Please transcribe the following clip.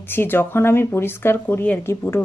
যখন আমি পরিষ্কার করি আর কি পুরো।